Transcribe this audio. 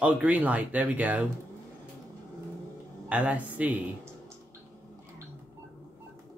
Oh, green light, there we go. LSC.